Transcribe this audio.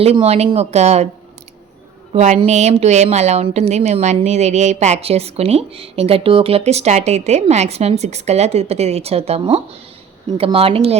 Early morning ఒక 1 AM 2 AM అలా ఉంటుంది. మేము అన్నీ రెడీ అయ్యి ప్యాక్ చేసుకుని ఇంకా 2 o'clockకి స్టార్ట్ అయితే మ్యాక్సిమం 6 కల్లా తిరుపతి రీచ్ అవుతాము. ఇంకా మార్నింగ్.